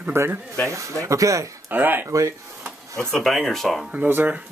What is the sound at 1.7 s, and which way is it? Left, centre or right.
Speech, right.